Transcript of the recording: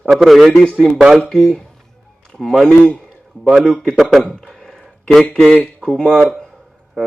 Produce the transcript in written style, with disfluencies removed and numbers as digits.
அப்புறம் Aedes team பால்கி, மணி, Balu, Kittappan, K K Kumar.